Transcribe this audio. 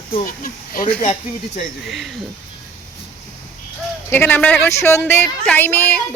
ওর একটু অ্যাক্টিভিটি চাই জীবনে। এখানে আমরা এখন সন্ধ্যের টাইমে।